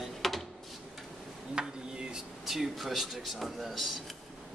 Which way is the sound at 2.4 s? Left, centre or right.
Centre.